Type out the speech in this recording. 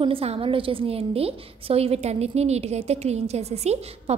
కొన్ని సామాన్లు వచ్చేసినాయండి. సో వీటన్నిటిని నీట్గా అయితే క్లీన్ చేసేసి.